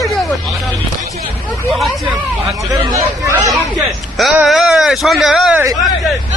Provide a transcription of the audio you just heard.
এই, এই, সন্ধ্যা, এই।